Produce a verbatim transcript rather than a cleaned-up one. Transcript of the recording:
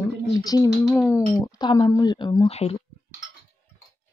بتجيني مو طعمها مو مو حلو.